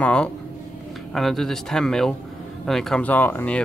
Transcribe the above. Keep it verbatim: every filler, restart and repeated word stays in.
Out, and I do this ten mil, and it comes out and the